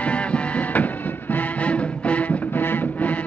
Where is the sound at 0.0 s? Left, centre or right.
Left.